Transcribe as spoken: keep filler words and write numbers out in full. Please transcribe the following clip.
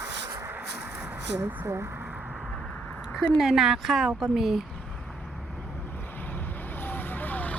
สวยสวย ขึ้นในนาข้าวก็มี